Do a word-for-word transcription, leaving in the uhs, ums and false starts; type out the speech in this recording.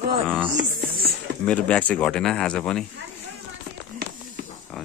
मेरो ब्याग चाहिँ घटेन आज पनि।